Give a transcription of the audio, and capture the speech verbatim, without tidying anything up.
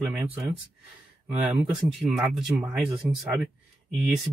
Suplementos antes, né? Nunca senti nada demais, assim, sabe? E esse